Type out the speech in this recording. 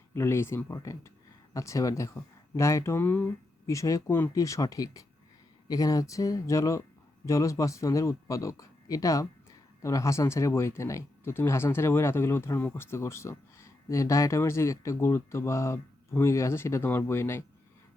এগুলো less important. আচ্ছা, এবার দেখো ডায়াটম বিষয়ে কোনটি সঠিক? এখানে হচ্ছে জলজ বাস্তুতন্ত্রের উৎপাদক, এটা তোমরা হাসান স্যারের বইতে নাই। তো তুমি হাসান স্যারের বইয়ের এতগুলো উদাহরণ মুখস্থ করছো যে ডায়াটমের যে একটা গুরুত্ব বা ভূমিকা আছে সেটা তোমার বইয়ে নাই।